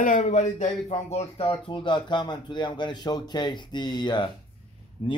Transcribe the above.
Hello everybody, David from goldstartool.com, and today I'm going to showcase the new